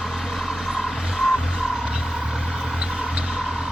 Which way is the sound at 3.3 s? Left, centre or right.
Centre.